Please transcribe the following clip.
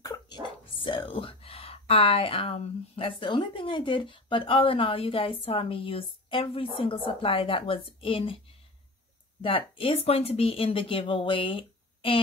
crooked. So I that's the only thing I did. But all in all, you guys saw me use every single supply that was in, that is going to be in the giveaway.